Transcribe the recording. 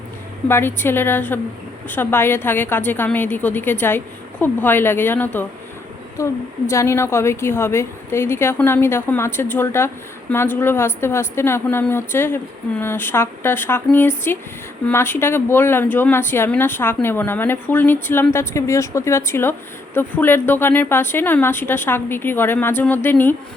বাড়ির ছেলেরা সব সব বাইরে থাকে, কাজে কামে এদিক ওদিকে যায়, খুব ভয় লাগে জানো তো। তো জানি না কবে কি হবে। তো এইদিকে এখন আমি দেখো মাছের ঝোলটা, মাছগুলো ভাজতে ভাজতে না এখন আমি হচ্ছে শাক নিয়ে এসেছি। মাসিটাকে বললাম যে ও মাসি আমি না শাক নেবো না, মানে ফুল নিচ্ছিলাম তো আজকে বৃহস্পতিবার ছিল, তো ফুলের দোকানের পাশে না মাসিটা শাক বিক্রি করে, মাঝে মধ্যে নিই।